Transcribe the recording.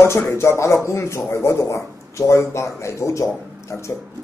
出嚟，再擺落棺材嗰度啊，再挖泥土撞突出。